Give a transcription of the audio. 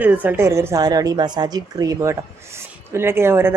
Result തരുന്നൊരു സാധനമാണ് ഈ മസാജിങ് ക്രീം കേട്ടോ. ഇതിനൊക്കെ ഞാൻ ഓരോ.